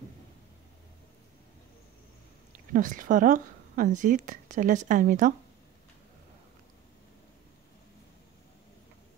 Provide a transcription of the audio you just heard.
في نفس الفراغ غنزيد 3 أعمدة.